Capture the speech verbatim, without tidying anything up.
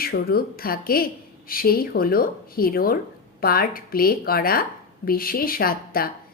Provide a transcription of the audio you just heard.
স্বরূপ থাকে, সেই হলো হিরোর পার্ট প্লে করা বিশেষ আত্মা।